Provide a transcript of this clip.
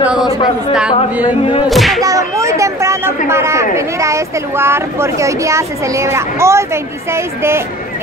Todos me están viendo. He andado muy temprano para venir a este lugar porque hoy día se celebra, hoy 26 de